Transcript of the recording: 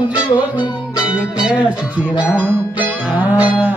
De outro, ninguém quer te tirar. Ah.